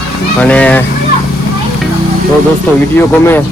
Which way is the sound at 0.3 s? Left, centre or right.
Centre.